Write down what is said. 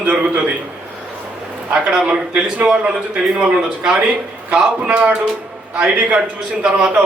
జరుగుతుంది. అక్కడ మనకు తెలిసిన వాళ్ళు ఉండొచ్చు, తెలియని వాళ్ళు ఉండొచ్చు. కానీ కాపునాడు ఐడి కార్డు చూసిన తర్వాత.